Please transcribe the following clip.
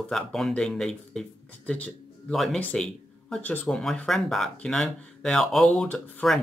That bonding, they've like Missy, I just want my friend back, you know? They are old friends.